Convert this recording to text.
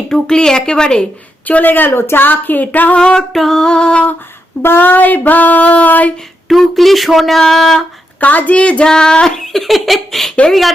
টুকলি একেবারে চলে গেল চা খেয়ে, tata bye bye টুকলি সোনা, কাজে যায়। হেভি।